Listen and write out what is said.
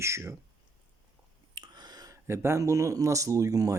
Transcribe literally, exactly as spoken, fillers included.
Değişiyor. Ben bunu nasıl uygun